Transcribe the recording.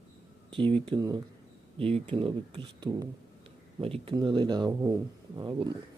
ജീവിക്കുന്നത് ക്രിസ്തുവും മരിക്കുന്നത് ലാഭവും ആകുന്നു.